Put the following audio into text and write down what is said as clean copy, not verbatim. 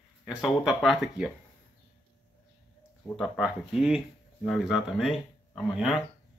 Essa outra parte aqui, ó. Outra parte aqui, finalizar também amanhã.